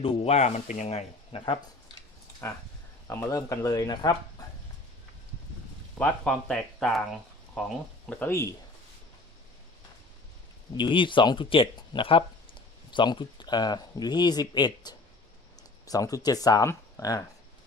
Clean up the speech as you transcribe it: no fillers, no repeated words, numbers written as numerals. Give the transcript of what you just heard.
ดูว่ามันเป็นยังไงนะครับ อ่ะเรามาเริ่มกันเลยนะครับ วัดความแตกต่างของแบตเตอรี่ อยู่ที่ 2.7 นะครับ 2 อยู่ที่ 11 2.73